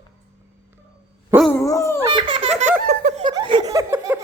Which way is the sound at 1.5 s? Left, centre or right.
Centre.